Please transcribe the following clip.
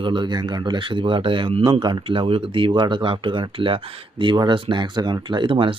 ഞാൻ കണ്ടു. ലക്ഷദ്വീപുകാരുടെ ഒന്നും കണ്ടിട്ടില്ല. ഒരു ദ്വീപുകാരുടെ ക്രാഫ്റ്റ് കണ്ടിട്ടില്ല, ദ്വീപുകാരുടെ സ്നാക്സ് കണ്ടിട്ടില്ല. ഇത് മനസ്സിൽ.